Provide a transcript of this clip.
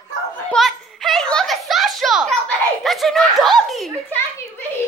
But hey, look at Sasha! Help me! That's a new doggy! You're attacking me!